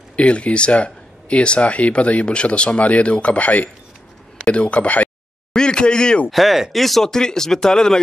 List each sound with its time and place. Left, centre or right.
0.1 s speech: left
5.5 s a sound: centre
6.3 s speech: centre